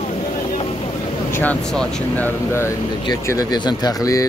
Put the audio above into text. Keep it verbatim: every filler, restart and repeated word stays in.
Kənd sakinlərində indi get-gedə deyəsən təxliyə.